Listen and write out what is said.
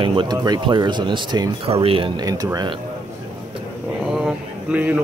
With the great players on this team, Curry and Durant. I mean,